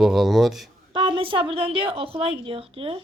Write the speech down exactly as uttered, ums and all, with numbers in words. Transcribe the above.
Bakalım hadi. Bak mesela buradan diyor okula gidiyor diyor.